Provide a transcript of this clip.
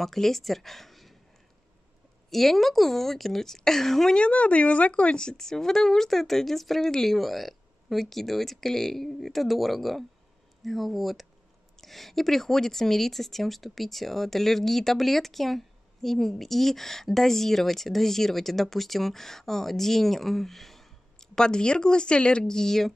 Клейстер. Я не могу его выкинуть. Мне надо его закончить, потому что это несправедливо выкидывать клей. Это дорого. Вот. И приходится мириться с тем, что пить от аллергии таблетки и дозировать. Дозировать, допустим, день подверглась аллергии.